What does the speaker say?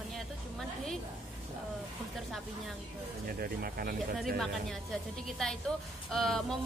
Itu cuma di booster sapinya gitu. Hanya dari makanan saja ya, dari makannya aja. Jadi kita itu.